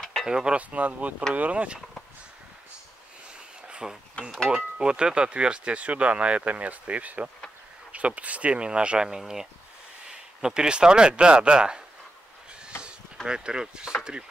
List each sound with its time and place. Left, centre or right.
0.0 s cutlery: centre
0.3 s speech: centre
0.6 s speech: right
3.6 s a sound: centre
4.5 s speech: centre
13.3 s speech: centre